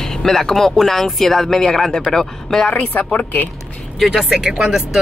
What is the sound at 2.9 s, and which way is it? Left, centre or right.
Speech, left.